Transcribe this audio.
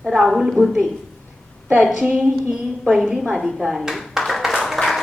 राहुल भुते, त्याची ही पहिली मालिका आहे.